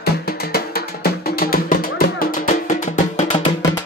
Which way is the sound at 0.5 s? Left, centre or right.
Left.